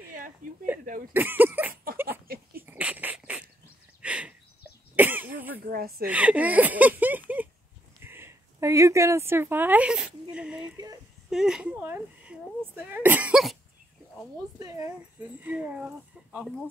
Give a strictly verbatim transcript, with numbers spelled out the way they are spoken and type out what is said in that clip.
Yeah, you made it out here. We're, we're regressive, apparently. Are you gonna survive? I'm gonna make it. Come on, you're almost there. You're almost there. Good girl. Almost.